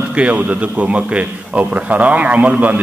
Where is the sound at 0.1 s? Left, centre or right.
Right.